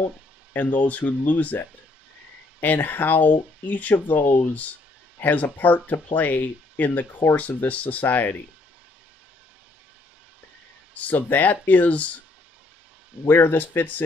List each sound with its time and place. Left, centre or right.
0.5 s speech: left
2.6 s speech: left
11.0 s speech: left
13.3 s speech: left